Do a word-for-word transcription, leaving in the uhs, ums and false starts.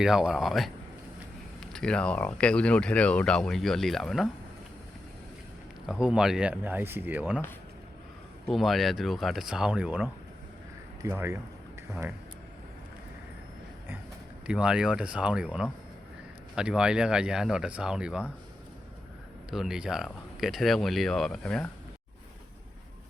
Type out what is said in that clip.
ထေရဝါဒပါပဲ။ထေရဝါဒကဲဦးဇင်းတို့ထဲထဲကိုဒါဝင်ပြီးတော့လေ့လာမယ်နော်ဟိုမှာတွေလည်းအများကြီးရှိသေးတယ်ပေါ့နော်ဟိုမှာတွေကသူတို့ကတစောင်းတွေပေါ့နော်ဒီမှာတွေရောဒီမှာတွေဒီမှာတွေရောတစောင်းတွေပေါ့နော်အဒီမှာတွေလည်းကရဟန်းတော်တစောင်းတွေပါသူတို့နေကြတာပါ။ကဲထဲထဲဝင်လေးတော့ပါမယ်ခင်ဗျာ။